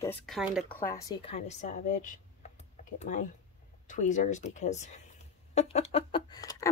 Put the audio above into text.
This kind of classy, kind of savage. Get my tweezers because I'm